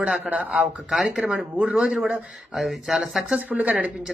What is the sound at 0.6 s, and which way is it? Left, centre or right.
Speech, centre.